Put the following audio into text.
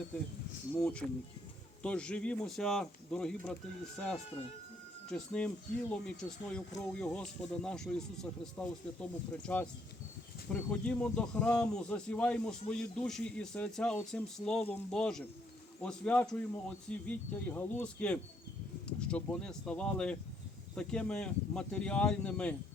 Мучеників. Тож живімося, дорогі брати і сестри, чесним тілом і чесною кров'ю Господа нашого Ісуса Христа у святому причасті. Приходімо до храму, засіваймо свої душі і серця оцим Словом Божим, освячуємо оці віття і галузки, щоб вони ставали такими матеріальними.